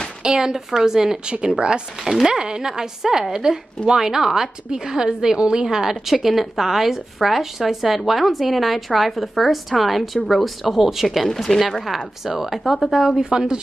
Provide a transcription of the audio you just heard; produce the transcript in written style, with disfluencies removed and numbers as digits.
And frozen chicken breast. And then I said, why not? Because they only had chicken thighs fresh. So I said, why don't Zane and I try for the first time to roast a whole chicken? Because we never have. So I thought that that would be fun to